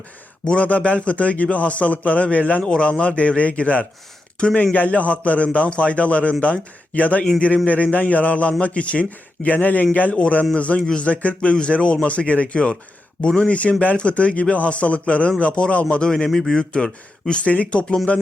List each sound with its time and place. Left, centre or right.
0.4 s a man's voice: left